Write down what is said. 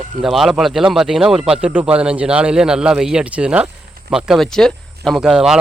இந்த வாழைப்பழத்தெல்லாம் பார்த்திங்கன்னா ஒரு 10 to 15 நாளையிலே நல்லா வெய்ய அடிச்சதுன்னா மக்க வச்சு நமக்கு வாழை.